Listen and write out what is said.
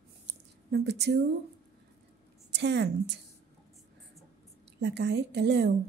Number two, tent là cái lều.